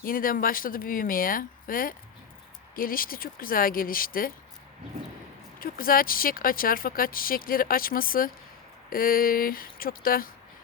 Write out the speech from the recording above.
Yeniden başladı büyümeye ve gelişti, çok güzel gelişti. Çok güzel çiçek açar fakat çiçekleri açması çok da